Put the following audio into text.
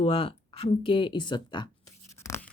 함께 있었다.